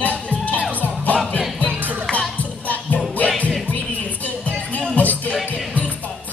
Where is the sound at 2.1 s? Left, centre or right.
Left.